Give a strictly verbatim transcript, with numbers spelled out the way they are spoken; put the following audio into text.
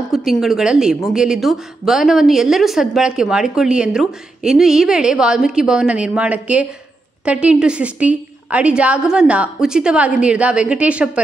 ನಾಲ್ಕು ತಿಂಗಳುಗಳಲ್ಲಿ ಮುಗಿಯಲಿದ್ದು, ಭವನವನ್ನು ಎಲ್ಲರೂ ಸದ್ಬಳಕೆ ಮಾಡಿಕೊಳ್ಳಿ ಎಂದರು. ಇನ್ನು ಈ ವೇಳೆ ವಾಲ್ಮೀಕಿ ಭವನ ನಿರ್ಮಾಣಕ್ಕೆ thirty into sixty ಅಡಿ ಜಾಗವನ್ನು ಉಚಿತವಾಗಿ ನೀಡಿದ ವೆಂಕಟೇಶಪ್ಪ.